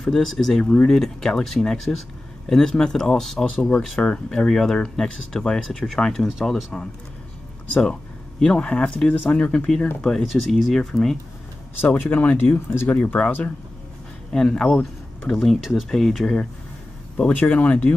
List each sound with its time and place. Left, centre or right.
0.0 s speech: centre
10.0 s speech: centre
12.0 s speech: left
12.9 s speech: centre
14.3 s speech: centre
17.3 s speech: left